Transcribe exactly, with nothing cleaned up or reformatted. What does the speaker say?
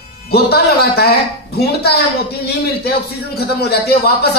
गोता लगाता है, ढूंढता है मोती, नहीं मिलते, ऑक्सीजन खत्म हो जाती है, वापस।